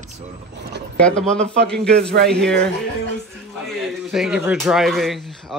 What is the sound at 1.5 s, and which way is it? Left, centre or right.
Speech, right.